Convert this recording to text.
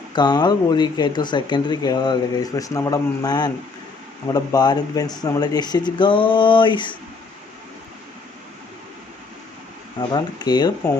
Car പോലിക്കായിട്ട് secondary കയറാറില്ല guys. പക്ഷെ നമ്മുടെ മാൻ, നമ്മുടെ ഭാരത് ബെൻസ് നമ്മളെ രക്ഷിച്ച് ഗായ്സ്. അതാണ്ട് കയറി.